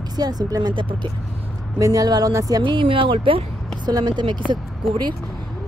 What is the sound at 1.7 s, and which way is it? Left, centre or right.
Speech, right.